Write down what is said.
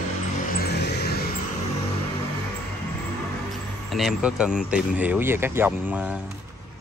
Anh em có cần tìm hiểu về các dòng.